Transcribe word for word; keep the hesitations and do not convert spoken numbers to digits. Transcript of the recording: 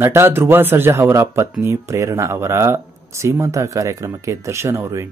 ನಟ ಧ್ರುವ ಸರ್ಜಾ ಅವರ ಪತ್ನಿ ಪ್ರೇರಣಾ ಅವರ ಸೀಮಂತ ಕಾರ್ಯಕ್ರಮಕ್ಕೆ ದರ್ಶನ್ ಅವರು.